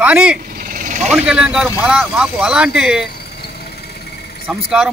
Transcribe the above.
కానీ పవన్ కళ్యాణ్ గారు మాకు అలాంటి సంస్కారం.